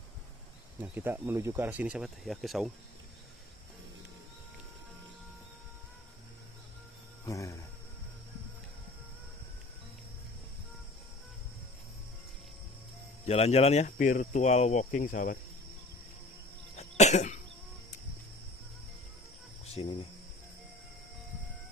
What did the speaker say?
Nah, kita menuju ke arah sini sahabat ya, ke saung. Nah. Jalan-jalan ya, virtual walking sahabat. Sini nih.